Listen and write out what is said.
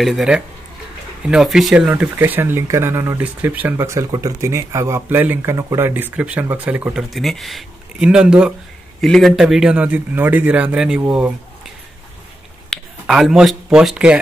ಹೇಳಿದ್ದಾರೆ. ಇನ್ನು official notification ಲಿಂಕನ್ನು ನಾನು ಡಿಸ್ಕ್ರಿಪ್ಷನ್ ಬಾಕ್ಸಲ್ಲಿ ಕೊಟ್ಟಿರ್ತೀನಿ ಹಾಗೂ ಅಪ್ಲೈ ಲಿಂಕನ್ನು ಕೂಡ ಡಿಸ್ಕ್ರಿಪ್ಷನ್ ಬಾಕ್ಸಲ್ಲಿ ಕೊಟ್ಟಿರ್ತೀನಿ. ಇನ್ನೊಂದು, ಇಲ್ಲಿ ಗಂಟ ವಿಡಿಯೋ ನೋಡಿದ್ದೀರಾ ಅಂದರೆ ನೀವು ಆಲ್ಮೋಸ್ಟ್ ಪೋಸ್ಟ್ಗೆ.